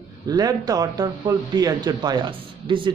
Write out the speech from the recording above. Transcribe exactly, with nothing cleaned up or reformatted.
Let the waterfall be enjoyed by us. Visit.